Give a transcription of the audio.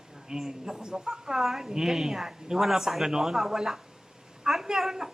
Loko-loka ka, yung ganyan. Di ba? Eh, wala pang ganon? Psycho ka, wala. Ah, meron ako.